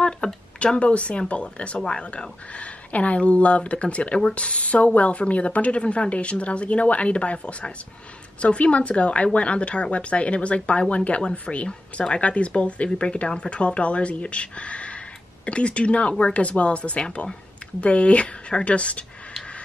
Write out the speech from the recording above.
A jumbo sample of this a while ago, and I loved the concealer. It worked so well for me with a bunch of different foundations, and I was like, you know what, I need to buy a full size. So a few months ago, I went on the Tarte website and it was like buy one, get one free. So I got these both, if you break it down, for $12 each. These do not work as well as the sample. They are just,